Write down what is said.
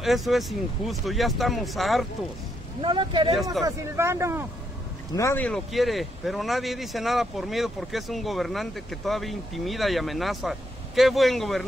Eso es injusto, ya estamos hartos. No lo queremos a Silvano. Nadie lo quiere, pero nadie dice nada por miedo porque es un gobernante que todavía intimida y amenaza. ¡Qué buen gobernante!